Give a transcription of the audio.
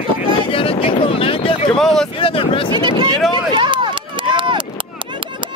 Get on, man. Come on, let's get in there, Preston. Get on it. Get on it.